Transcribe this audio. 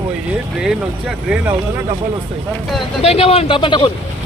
పోయి డ్రైన్ వచ్చి ఆ డ్రైన్ అవతల డబ్బాలు వస్తాయి. ఇంకా డబ్బంటే.